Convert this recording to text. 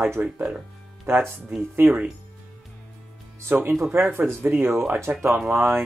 Hydrate better. That's the theory. So in preparing for this video, I checked online.